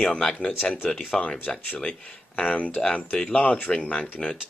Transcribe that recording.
Magnets, N35s actually, and the large ring magnet